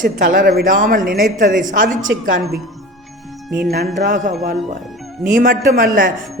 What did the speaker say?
தளர விடாமல் நினைத்ததை சாதிச்சு காண்பி. நீ நன்றாக வாழ்வாய். நீ மட்டுமல்ல,